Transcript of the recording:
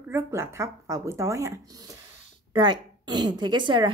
Rất là thấp vào buổi tối ha. Rồi thì cái CRH.